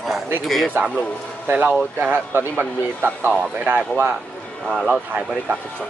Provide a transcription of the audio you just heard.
นี่คือวิวสามรูแต่เราจะฮะตอนนี้มันมีตัดต่อไม่ได้ เพราะว่าเราถ่ายบรรยากาศสด